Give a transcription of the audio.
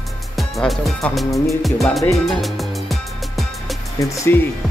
Vào trong phòng như kiểu bạn đêm á. MC.